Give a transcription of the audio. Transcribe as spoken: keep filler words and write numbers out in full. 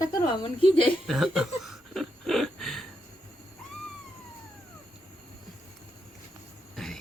કરવા મને ખીજાય.